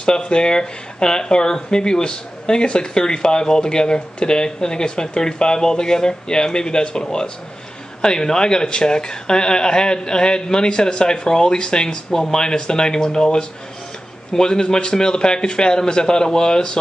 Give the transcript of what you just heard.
Stuff there, or maybe it was, I think it's like 35 altogether today. I think I spent 35 altogether. Yeah, maybe that's what it was. I don't even know. I gotta check. I had money set aside for all these things. Well, minus the $91. It wasn't as much to mail the package for Adam as I thought it was, so.